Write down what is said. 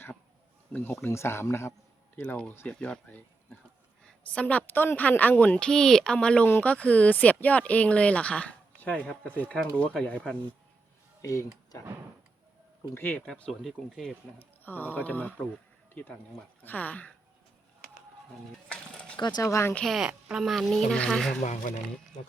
ครับ1613นะครับ ที่เราเสียบยอดไปนะครับ สำหรับต้นพันธุ์องุ่นที่เอามาลงก็คือเสียบยอดเองเลยเหรอคะ ใช่ครับเกษตรข้างรั้วขยายพันธุ์เองจากกรุงเทพนะครับสวนที่กรุงเทพนะครับ อ๋อ แล้วเราก็จะมาปลูกที่ต่างจังหวัดนะครับ ค่ะ อันนี้ ก็จะวางแค่ประมาณนี้นะคะ ประมาณนี้ครับวางประมาณนี้แล้ว